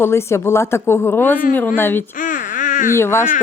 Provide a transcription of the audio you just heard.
Колись я була такого розміру навіть, і важко.